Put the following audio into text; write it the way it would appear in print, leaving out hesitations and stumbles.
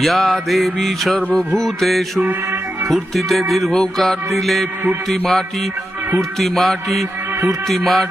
ইয়া দেবী সর্বভূতেষু। ফুর্তিতে দীর্ঘকার দিলে ফুর্তি মাটি, ফুর্তি মাটি, ফুর্তি মাটি।